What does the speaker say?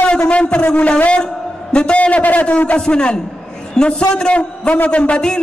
Como ente regulador de todo el aparato educacional. Nosotros vamos a combatir.